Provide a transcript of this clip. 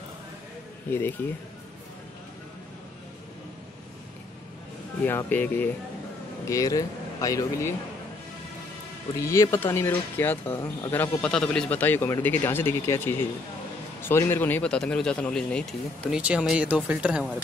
ये देखिए यहाँ पे एक ये गियर है हाई लो के लिए। और ये पता नहीं मेरे को क्या था, अगर आपको पता तो प्लीज़ बताइए कमेंट में। देखिए ध्यान से देखिए क्या चीज़ है ये, सॉरी मेरे को नहीं पता था, मेरे को ज़्यादा नॉलेज नहीं थी। तो नीचे हमें ये दो फिल्टर हैं हमारे।